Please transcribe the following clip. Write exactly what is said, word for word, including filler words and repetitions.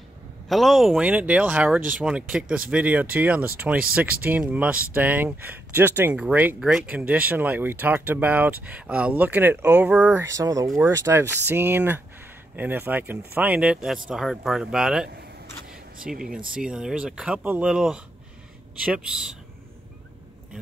Hello, Wayne at Dale Howard. Just want to kick this video to you on this twenty sixteen Mustang. Just in great, great condition like we talked about. Uh, looking it over, some of the worst I've seen. And if I can find it, that's the hard part about it. See if you can see them. There is a couple little chips.